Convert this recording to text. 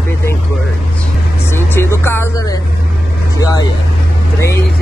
Bittencourt. Sentido casa, né? E olha, 3.